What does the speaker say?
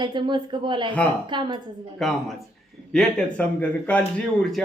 मोजकं बोलायचं, कामाचंच बोलायचं. कामाच येत्यात समजायचं. काल जीवरच्या.